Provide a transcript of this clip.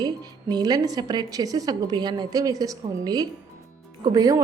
నీళ్ళని సెపరేట్ చేసి సగ్గుబియ్యాన్ని అయితే వేసేసుకోండి. సగ్గుబియ్యం.